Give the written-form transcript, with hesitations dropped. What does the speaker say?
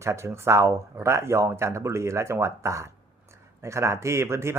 ฉะเชิงเทราระยองจันทบุรีและจังหวัดตราด ในขณะที่พื้นที่